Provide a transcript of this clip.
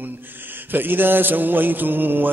فإذا سويته.